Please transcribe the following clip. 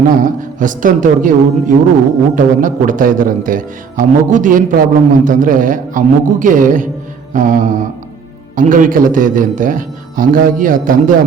ಹಸ್ತಂಥವ್ರಿಗೆ ಇವರು ಊಟವನ್ನು ಕೊಡ್ತಾ ಇದ್ದಾರಂತೆ. ಆ ಮಗುದು ಏನು ಪ್ರಾಬ್ಲಮ್ ಅಂತಂದರೆ, ಆ ಮಗುಗೆ ಅಂಗವಿಕಲತೆ ಇದೆ ಅಂತೆ. ಹಂಗಾಗಿ ಆ ತಂದೆ ಆ